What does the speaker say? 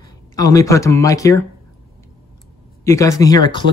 Let me put it to my mic here. You guys can hear a click.